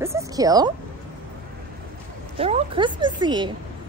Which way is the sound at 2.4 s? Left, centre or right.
Centre.